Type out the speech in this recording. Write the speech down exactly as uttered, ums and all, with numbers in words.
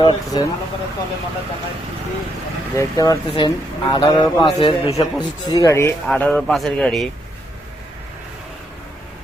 পারতেছেন দেখতে পারতেছেন আঠারো পাঁচের দুশো পঁচিশ সিসি গাড়ি, আঠারো পাঁচের গাড়ি।